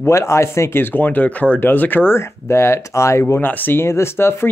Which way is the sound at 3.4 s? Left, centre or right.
Left.